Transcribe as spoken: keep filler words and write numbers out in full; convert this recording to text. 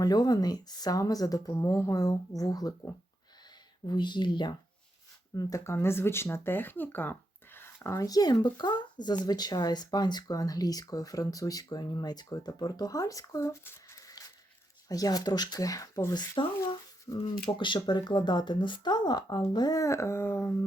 Мальований саме за допомогою вуглику, вугілля. Така незвична техніка. Є М Б К зазвичай іспанською, англійською, французькою, німецькою та португальською. Я трошки полистала, поки що перекладати не стала, але е,